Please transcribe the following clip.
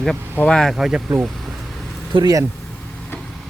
ครับเพราะว่าเขาจะปลูก ทุเรียน